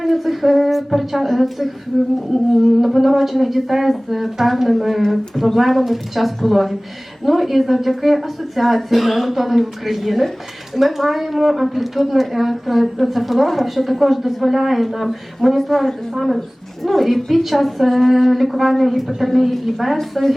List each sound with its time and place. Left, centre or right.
0.0 s a woman's voice: centre
1.9 s a woman's voice: centre
2.3 s a woman's voice: centre
15.5 s a woman's voice: centre